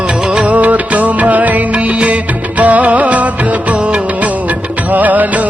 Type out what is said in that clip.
তোমায় নিয়ে বাঁধবো ভালো।